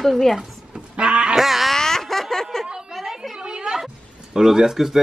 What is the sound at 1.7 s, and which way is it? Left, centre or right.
Snicker, centre.